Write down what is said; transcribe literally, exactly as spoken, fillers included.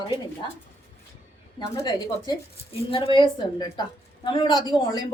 പറയുന്നില്ല. നമ്മുടെ കയ്യിൽ കുറച്ച് ഇന്നർ വെയേഴ്സ് ഉണ്ട് കേട്ടോ. നമ്മളിവിടെ അധികം ഓൺലൈൻ.